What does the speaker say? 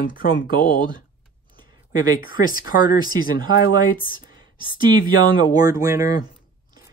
Chrome Gold. We have a Chris Carter season highlights, Steve Young award winner.